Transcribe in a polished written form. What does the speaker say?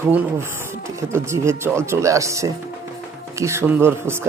উফ, দেখে তো জিভে জল চলে আসছে, কি সুন্দর ফুচকা।